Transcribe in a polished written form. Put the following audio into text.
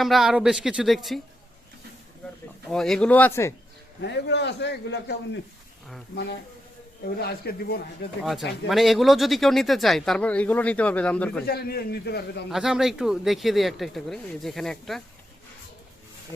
আমরা আরো বেশ কিছু দেখছি। ও, এগুলো আছে? হ্যাঁ, এগুলো আছে। এগুলো কেমন মানে এগুলো আজকে দিব না, এটা দেখি। আচ্ছা, মানে এগুলো যদি কেউ নিতে চায় তারপর এগুলো নিতে পারবে দাম দর করে? নিতে চাইলে নিতে পারবে দাম। আচ্ছা, আমরা একটু দেখিয়ে দিই একটা একটা করে। এই যেখানে একটা।